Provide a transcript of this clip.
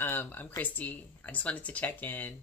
I'm Khristy. I just wanted to check in.